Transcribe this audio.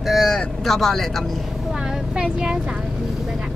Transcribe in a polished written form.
အဲဒါပါလေတမီ။ ဟို fancy စာဒီဘက်က။